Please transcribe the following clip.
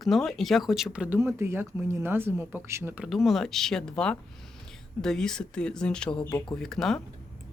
Вікно, і я хочу придумати, як мені на зиму, поки що не придумала, ще два довісити з іншого боку вікна.